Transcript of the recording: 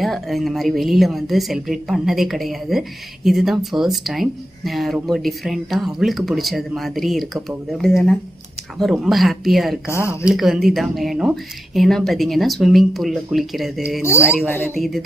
இந்த மாதிரி வெளியில் வந்து செலிப்ரேட் பண்ணதே கிடையாது. இதுதான் ஃபர்ஸ்ட் டைம். ரொம்ப டிஃப்ரெண்ட்டாக அவளுக்கு பிடிச்சது மாதிரி இருக்க போகுது. அப்படி தானே? அவள் ரொம்ப ஹாப்பியாக இருக்கா. அவளுக்கு வந்து இதான் வேணும். ஏன்னா பார்த்தீங்கன்னா ஸ்விம்மிங் பூலில் குளிக்கிறது, இந்த மாதிரி வர்றது, இது.